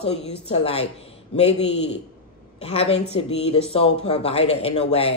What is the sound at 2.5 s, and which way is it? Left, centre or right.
A man's voice, centre.